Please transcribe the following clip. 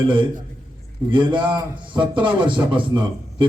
आहे. गेल्या 17 वर्षापासून ते.